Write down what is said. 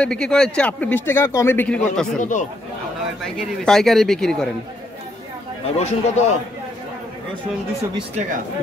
বিক্রি করে আপনি 20 টাকা কমে বিক্রি করতেছেন, পাইকারি বিক্রি করেন। রসুন কত? রসুন 220 টাকা।